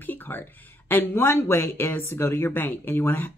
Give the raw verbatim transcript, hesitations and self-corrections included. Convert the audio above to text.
P card. And one way is to go to your bank and you wanna